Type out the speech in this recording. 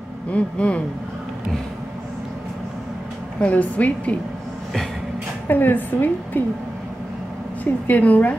Mm-hmm. My little sweet pea. My little sweet pea. She's getting right.